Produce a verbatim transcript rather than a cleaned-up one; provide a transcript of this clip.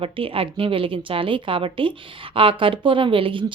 కాబట్టి అగ్ని వెలిగించాలి. కాబట్టి ఆ కర్పూరం వెలిగించి.